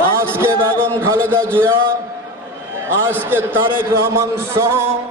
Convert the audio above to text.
আজকে বেগম খালেদা জিয়া, আজকে তারেক রহমান সহ।